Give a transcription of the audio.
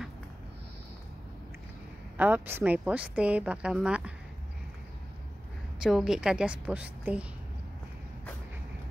Oops, may poste. Baka ma tsugi ka dias poste.